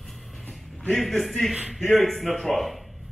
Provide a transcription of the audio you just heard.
If the stick here it's neutral.